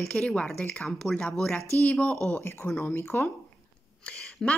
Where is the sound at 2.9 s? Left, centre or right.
Left.